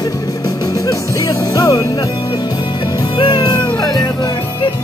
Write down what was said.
See you soon. Whatever.